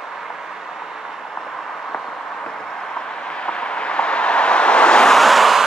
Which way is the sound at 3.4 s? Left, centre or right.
Left.